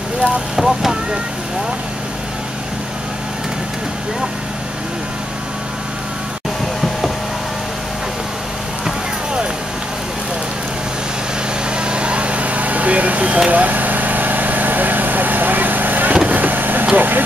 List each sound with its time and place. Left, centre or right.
0.6 s speech: centre
11.7 s vehicle: right
16.9 s speech: right